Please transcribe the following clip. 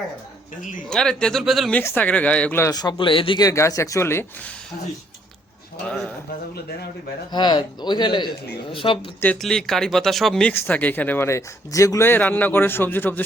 আরে তেঁতুল পেতুল মিক্স থাকে রে গায়ে, এগুলো সবগুলো এদিকের গাছ অ্যাকচুয়ালি। হ্যাঁ, ওইখানে সব তেতলি কারি পাতা সব মিক্স থাকে এখানে, মানে যেগুলোই রান্না করে সবজি টবজি।